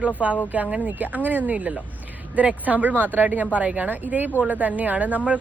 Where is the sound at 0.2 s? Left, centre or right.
Right.